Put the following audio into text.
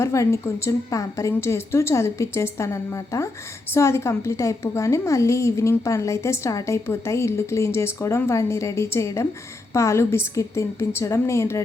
వాడిని కొంచెం ప్యాంపరింగ్ చేస్తూ చదివిపించేస్తాను అనమాట. సో అది కంప్లీట్ అయిపోగానే మళ్ళీ ఈవినింగ్ పనులు అయితే స్టార్ట్ అయిపోతాయి. ఇల్లు క్లీన్ చేసుకోవడం, వాడిని రెడీ చేయడం, పాలు బిస్కెట్ తినిపించడం, నేను రెడీ.